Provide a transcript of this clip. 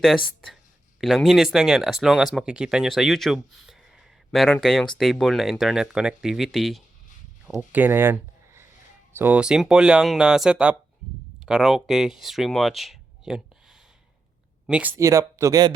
Test. Ilang minutes lang yan. As long as makikita nyo sa YouTube, meron kayong stable na internet connectivity, okay na yan. So, simple lang na setup. Karaoke, stream watch, yun. Mix it up together.